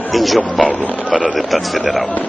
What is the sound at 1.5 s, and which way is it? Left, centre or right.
Speech, centre.